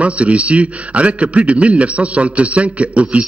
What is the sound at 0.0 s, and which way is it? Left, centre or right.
A man's voice, right.